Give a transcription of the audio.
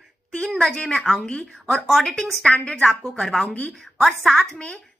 3 बजे मैं आऊंगी और ऑडिटिंग स्टैंडर्ड्स आपको करवाऊंगी और साथ में।